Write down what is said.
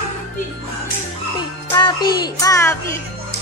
Papi, papi.